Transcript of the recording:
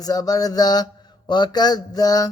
জবর দা, ওয়াকাদ্দা।